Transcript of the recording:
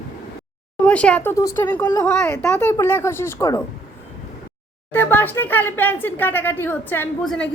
বসে এত দুষ্টামি করলে হয়? তাড়াতাড়ি লেখা শেষ করো। বসলে খালি পেন্সিল কাটাকাটি হচ্ছে, আমি বুঝি না।